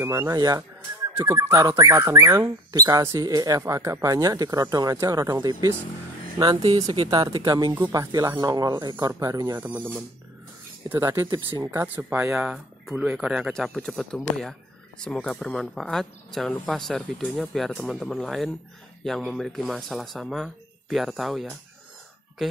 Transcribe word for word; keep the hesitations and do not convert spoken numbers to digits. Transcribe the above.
Bagaimana ya? Cukup taruh tempat tenang, dikasih E F agak banyak, dikerodong aja, kerodong tipis. Nanti sekitar tiga minggu pastilah nongol ekor barunya teman-teman. Itu tadi tips singkat supaya bulu ekor yang kecabut cepat tumbuh ya. Semoga bermanfaat. Jangan lupa share videonya biar teman-teman lain yang memiliki masalah sama biar tahu ya. Oke.